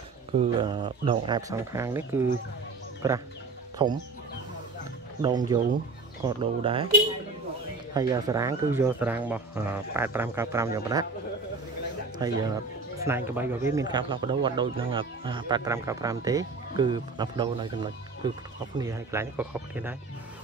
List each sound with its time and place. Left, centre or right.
0.3 s speech: centre
5.5 s speech: centre
7.9 s speech: centre
12.2 s speech: centre